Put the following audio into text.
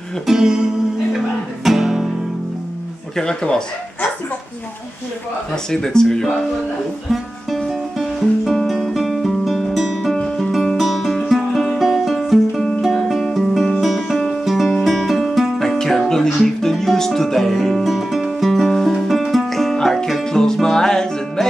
Ok, recommence. Ah, c'est bon. On essaie d'être sérieux. I can't believe the news today. I can't close my eyes and make.